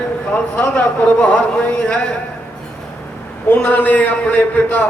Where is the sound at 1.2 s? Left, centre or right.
Centre.